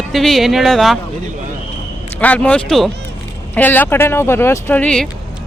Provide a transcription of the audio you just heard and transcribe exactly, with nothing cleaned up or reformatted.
ಬರ್ತೀವಿ. ಏನು ಹೇಳೋದ, ಆಲ್ಮೋಸ್ಟು ಎಲ್ಲ ಕಡೆ ನಾವು ಬರುವಷ್ಟರಲ್ಲಿ.